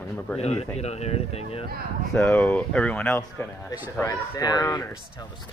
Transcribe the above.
Remember anything. You don't hear anything, yeah. So everyone else kind of has to tell the story. Down or tell the